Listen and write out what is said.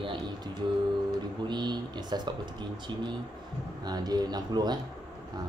Yang E7000 ni, yang saiz 43 inci ni, dia 60 eh.